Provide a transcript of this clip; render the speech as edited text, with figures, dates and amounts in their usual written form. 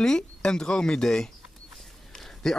Endromidae. They